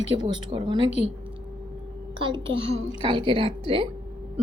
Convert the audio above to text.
কালকে পোস্ট করবো নাকি? কালকে, হ্যাঁ। কালকে রাত্রে।